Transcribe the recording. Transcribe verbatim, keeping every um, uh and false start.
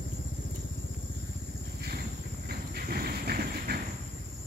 (no speech)